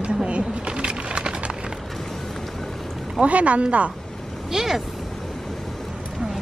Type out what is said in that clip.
해 난다. Yes.